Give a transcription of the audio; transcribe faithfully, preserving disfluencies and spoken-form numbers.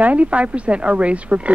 ninety-five percent are raised for food.